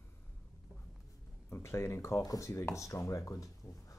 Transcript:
And playing in Cork, obviously they got a strong record.